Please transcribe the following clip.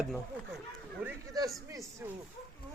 У рік іде з місяців.